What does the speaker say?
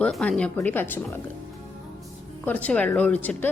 മഞ്ഞൾപ്പൊടി, പച്ചമുളക്, കുറച്ച് വെള്ളം ഒഴിച്ചിട്ട്.